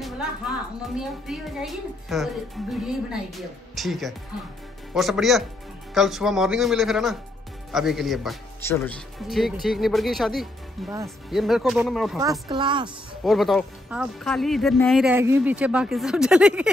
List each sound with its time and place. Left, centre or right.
0.9 s speech: centre
12.2 s speech: centre
12.8 s speech: centre